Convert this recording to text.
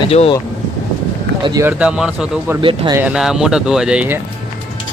જો, હજી અડધા માણસો તો ઉપર બેઠા છે અને આ મોઢા ધોવા જાય છે.